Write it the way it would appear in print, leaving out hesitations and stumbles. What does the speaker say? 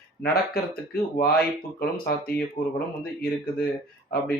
நடக்கிறதுக்கு வாய்ப்புகளும் சாத்தியக்கூறுகளும் வந்து இருக்குது அப்படின்னு.